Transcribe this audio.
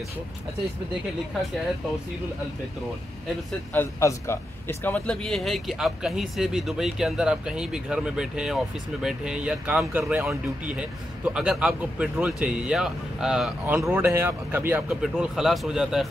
इसको। अच्छा, इसमें देखें लिखा क्या है, तौसील अल पेट्रोल अज़का। इसका मतलब ये है कि आप कहीं से भी दुबई के अंदर, आप कहीं भी घर में बैठे हैं, ऑफिस में बैठे हैं या काम कर रहे हैं, ऑन ड्यूटी है, तो अगर आपको पेट्रोल चाहिए या ऑन रोड है आप, कभी आपका पेट्रोल ख़लास हो जाता है।